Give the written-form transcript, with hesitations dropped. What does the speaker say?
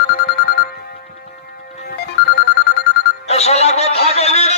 এ শালা কোথা গেলি?